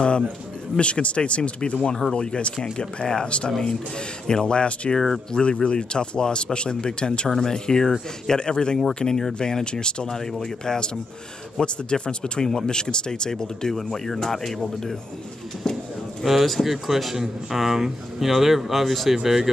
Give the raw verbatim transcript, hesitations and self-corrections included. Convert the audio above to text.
Um, Michigan State seems to be the one hurdle you guys can't get past. I mean, you know, last year, really, really tough loss, especially in the Big Ten tournament. Here, you had everything working in your advantage, and you're still not able to get past them. What's the difference between what Michigan State's able to do and what you're not able to do? Uh, that's a good question. Um, you know, they're obviously a very good